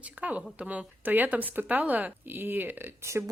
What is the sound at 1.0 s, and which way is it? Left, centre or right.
Speech, right.